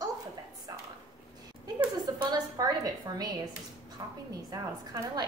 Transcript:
Alphabet song. I think this is the funnest part of it for me, is just popping these out. It's kind of like